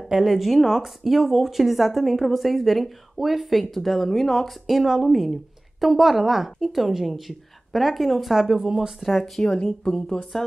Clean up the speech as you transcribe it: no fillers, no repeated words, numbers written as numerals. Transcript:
Ela é de inox e eu vou utilizar também para vocês verem o efeito dela no inox e no alumínio. Então, bora lá? Então, gente, pra quem não sabe, eu vou mostrar aqui, ó, limpando essa